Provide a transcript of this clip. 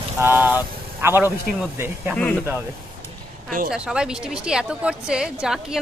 আবারও বৃষ্টির মধ্যে আনন্দটা হবে। আচ্ছা, সবাই বৃষ্টি বৃষ্টি এত করছে, জাঁকিয়ে।